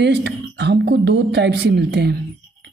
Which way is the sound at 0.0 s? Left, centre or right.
Right.